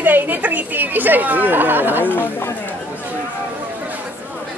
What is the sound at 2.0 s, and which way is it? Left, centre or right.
Speech, left.